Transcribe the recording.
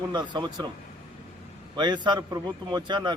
సంవత్సరం వైఎస్ఆర్ ప్రభుత్వం వచ్చా నాకు.